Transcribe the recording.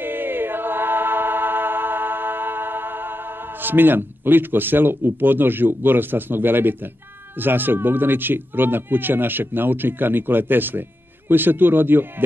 Smiljan, ličko selo u podnožju gorostasnog Velebita. Zaseok Bogdanići, rodna kuća našeg naučnika Nikole Tesle, koji se tu rodio.